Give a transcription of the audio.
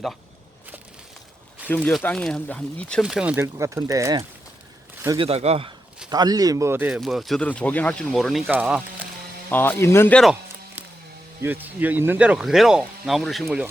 지금 이 땅이 한 2,000평은 될 것 같은데 여기다가 달리 뭐 저들은 조경할 줄 모르니까 있는 대로 그대로 나무를 심으려고.